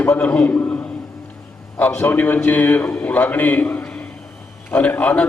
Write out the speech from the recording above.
બદલ હું આપ સૌની વચ્ચે હું લાગણી અને આનંદ.